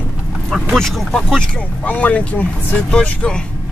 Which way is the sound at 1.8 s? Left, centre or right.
Left.